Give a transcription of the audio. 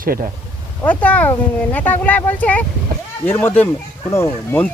সেটা ওই তো নেতাগুলা বলছে। এর মধ্যে কোনো মন্ত্রী।